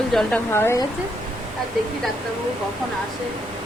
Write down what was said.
জলটা খাওয়া হয়ে গেছে। আর দেখি ডাক্তারবাবু কখন আসে।